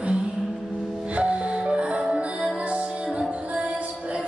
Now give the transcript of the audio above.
I've never seen a place.